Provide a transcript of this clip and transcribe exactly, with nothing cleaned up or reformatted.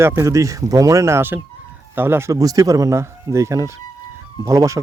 আপনি যদি ভ্রমণে না আসেন তাহলে আসলে বুঝতেই পারবেন না যে এখানের ভালোবাসার।